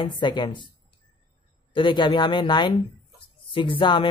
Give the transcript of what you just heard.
Seconds. तो देखिए अभी हमें 9 6 हमें।